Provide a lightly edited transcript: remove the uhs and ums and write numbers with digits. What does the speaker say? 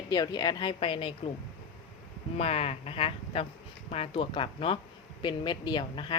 เดียวที่แอดให้ไปในกลุ่ม มานะคะแต่มาตัวกลับเนาะเป็นเม็ดเดียวนะคะ